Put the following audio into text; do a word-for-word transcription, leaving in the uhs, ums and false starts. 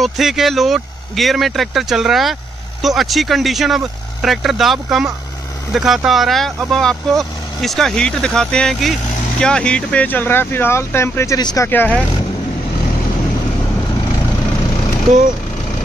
चौथे के लो गियर में ट्रैक्टर चल रहा है, तो अच्छी कंडीशन। अब ट्रैक्टर दाब कम दिखाता आ रहा है। अब आपको इसका हीट दिखाते हैं कि क्या हीट पे चल रहा है फिलहाल, टेम्परेचर इसका क्या है। तो।